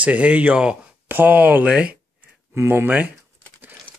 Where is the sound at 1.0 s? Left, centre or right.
Right.